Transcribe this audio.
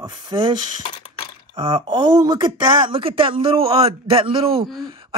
A fish. Oh, look at that. Look at that little.